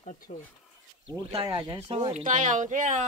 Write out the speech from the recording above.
अच्छा। उड़ता आ जाए सवारी। उड़ता आउँछ।